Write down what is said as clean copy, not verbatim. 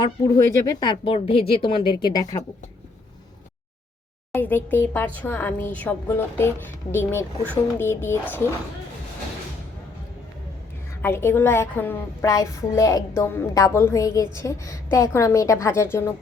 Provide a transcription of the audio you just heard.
ভরপুর হয়ে যাবে, তারপর ভেজে তোমাদেরকে দেখাবো। দেখতেই পারছো আমি সবগুলোতে ডিমের কুসুম দিয়ে দিয়েছি। আর এগুলো এখন প্রায় ফুলে একদম ডাবল হয়ে গেছে। তো এখন আমি এটা ভাজার জন্য।